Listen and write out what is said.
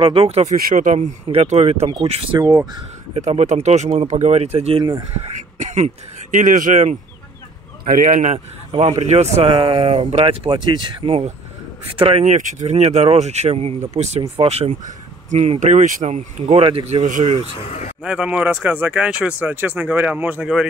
Продуктов еще там готовить, там кучу всего. Это об этом тоже можно поговорить отдельно. Или же реально вам придется брать, платить, ну, втройне, вчетверне дороже, чем, допустим, в вашем привычном городе, где вы живете. На этом мой рассказ заканчивается. Честно говоря, можно говорить.